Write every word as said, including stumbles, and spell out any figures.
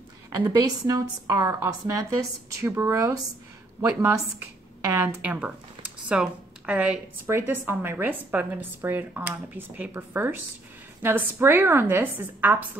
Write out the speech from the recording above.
And the base notes are osmanthus, tuberose, white musk, and amber. So I sprayed this on my wrist, but I'm gonna spray it on a piece of paper first. Now the sprayer on this is absolutely